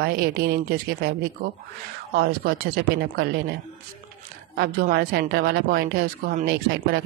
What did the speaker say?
18 inches के fabric को और इसको अच्छे से पिन अप कर लेना है। अब जो हमारा सेंटर वाला पॉइंट है उसको हमने एक साइड पर रख।